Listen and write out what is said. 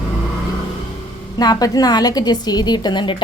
44ഒക്കെ just വീതി കിട്ടുന്നുണ്ട്.